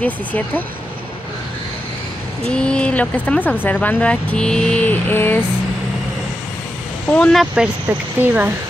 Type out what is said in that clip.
17. Y lo que estamos observando aquí es una perspectiva.